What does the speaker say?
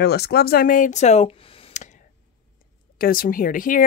Hairless gloves I made. So goes from here to here.